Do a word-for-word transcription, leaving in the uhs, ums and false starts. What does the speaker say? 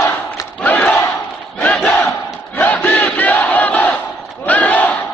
بالروح بالدم نفديك يا حماس. بالروح.